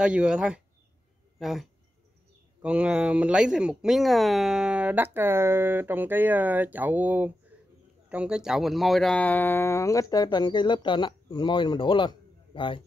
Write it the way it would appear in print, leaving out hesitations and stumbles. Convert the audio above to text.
Cho vừa thôi. Rồi còn mình lấy thêm một miếng đất trong cái chậu mình moi ra ít ở trên cái lớp trên đó, mình moi mình đổ lên. Rồi.